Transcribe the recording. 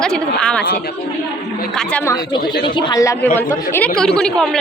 কিন্তু আম আছে, কাঁচা মাছ মেখে খেতে কি ভালো লাগবে বলতো? এটা ওইটুকুনি কমলা।